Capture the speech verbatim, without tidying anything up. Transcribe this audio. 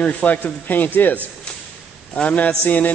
Reflective the paint is. I'm not seeing any.